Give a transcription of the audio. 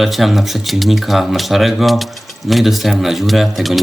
Leciałem na przeciwnika, na szarego, no i dostałem na dziurę, tego nie.